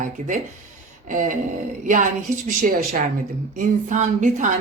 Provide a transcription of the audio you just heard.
Belki de. Yani hiçbir şey aşermedim. İnsan bir tane